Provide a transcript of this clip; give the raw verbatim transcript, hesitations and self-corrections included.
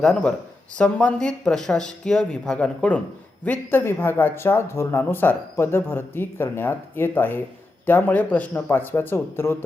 पदांवर संबंधित प्रशासकीय विभागांकडून वित्त विभागाच्या धोरणानुसार पदभरती करण्यात येत आहे. त्यामुळे प्रश्न पाचव्याचं उत्तर होतं.